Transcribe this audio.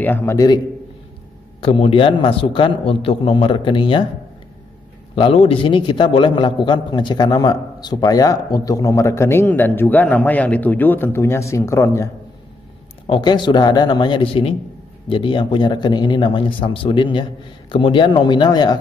Mandiri. Kemudian masukkan untuk nomor rekeningnya. Lalu di sini kita boleh melakukan pengecekan nama supaya untuk nomor rekening dan juga nama yang dituju tentunya sinkronnya. Oke, sudah ada namanya di sini. Jadi yang punya rekening ini namanya Samsudin ya. Kemudian nominal yang